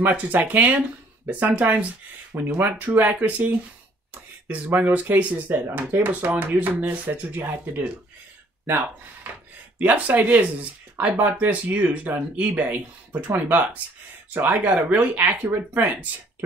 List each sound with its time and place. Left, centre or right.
0.0 s speech: right